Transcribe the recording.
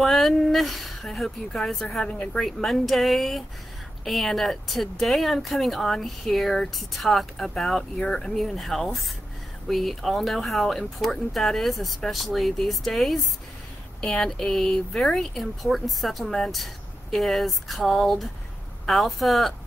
Everyone. I hope you guys are having a great Monday. And today I'm coming on here to talk about your immune health. We all know how important that is, especially these days. And a very important supplement is called alpha